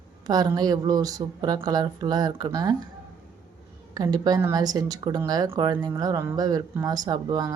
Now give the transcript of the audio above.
பாருங்கள் எவ்வளோ சூப்பராக கலர்ஃபுல்லாக இருக்குன்னு. கண்டிப்பாக இந்த மாதிரி செஞ்சு கொடுங்க, குழந்தைங்களும் ரொம்ப விருப்பமாக சாப்பிடுவாங்க.